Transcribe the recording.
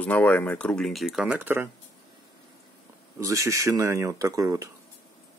Узнаваемые кругленькие коннекторы. Защищены они вот такой вот.